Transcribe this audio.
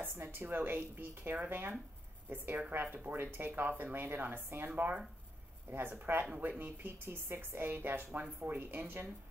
Cessna 208B Caravan. This aircraft aborted takeoff and landed on a sandbar. It has a Pratt & Whitney PT6A-140 engine.